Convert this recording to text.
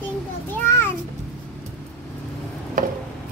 Gabihan.